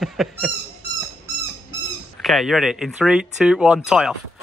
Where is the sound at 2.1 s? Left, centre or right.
Centre.